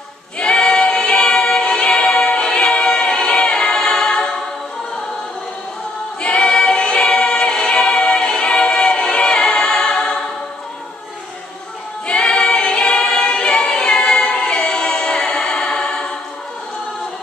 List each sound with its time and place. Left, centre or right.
0.4 s choir: centre
6.2 s a capella: centre
12.1 s choir: centre